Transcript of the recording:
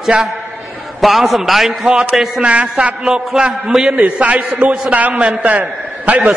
ចាស់ព្រះអង្គសម្ដែងធម៌ទេសនាសត្វលោកខ្លះមាននិស័យស្ដួចស្ដើងមែនតើហើយបើ។